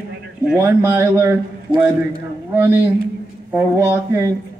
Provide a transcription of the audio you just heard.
1 miler, whether you're running or walking.